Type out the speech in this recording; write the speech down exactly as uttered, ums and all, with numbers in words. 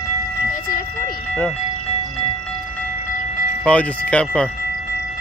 It's an F forty. Yeah. Probably just a cab car.